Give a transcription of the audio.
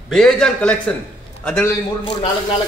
ಬೇಜಾನ್ ಕಲೆಕ್ಷನ್. ಅದರಲ್ಲಿ ಮೂರು ಮೂರು ನಾಲ್ಕು ನಾಲ್ಕು.